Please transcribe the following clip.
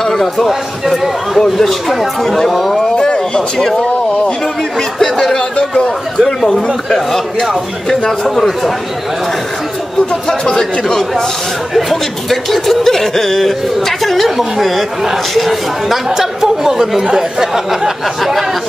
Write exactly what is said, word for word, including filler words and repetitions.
가서 뭐 이제 시켜먹고 이제 먹는데 이 층에서 이놈이 밑에 내려가서 그, 그걸 먹는 거야. 그게 나 속으로 했어. 속도 좋다 저 새끼는. 속이 부대낄 텐데 짜장면 먹네. 난 짬뽕 먹었는데.